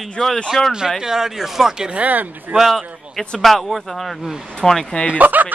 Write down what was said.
Enjoy the show tonight. Kick that out of your fucking hand if you're not careful. It's about worth 120 Canadian.